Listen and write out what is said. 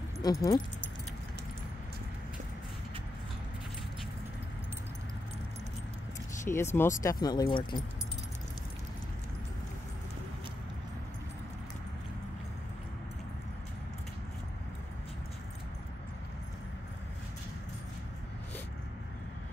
Mm-hmm. She is most definitely working.